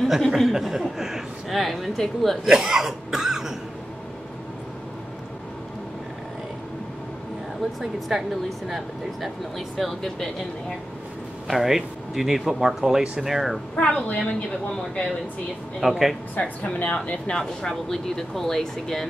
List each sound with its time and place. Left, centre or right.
0.0 s speech: centre
2.4 s cough: centre
7.8 s speech: centre
11.4 s speech: centre
13.7 s a woman's voice: left
15.8 s speech: centre
16.4 s speech: left; by 19.0 s centre